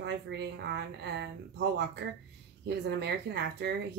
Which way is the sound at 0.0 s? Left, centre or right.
Right.